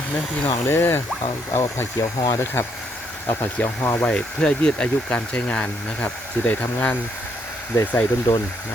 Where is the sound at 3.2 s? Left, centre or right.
Left.